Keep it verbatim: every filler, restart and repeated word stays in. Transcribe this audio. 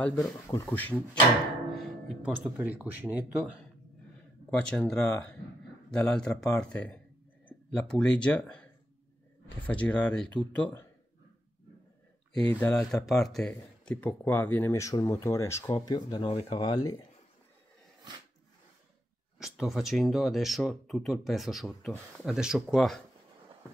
Albero col cuscino, cioè il posto per il cuscinetto. Qua ci andrà dall'altra parte la puleggia che fa girare il tutto, e dall'altra parte, tipo qua, viene messo il motore a scoppio da nove cavalli. Sto facendo adesso tutto il pezzo sotto. Adesso qua.